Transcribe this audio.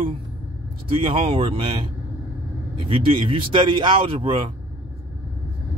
Just do your homework, man. If you study algebra,